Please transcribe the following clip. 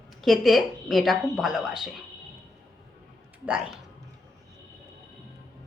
খেতে মেয়েটা খুব ভালোবাসে, তাই।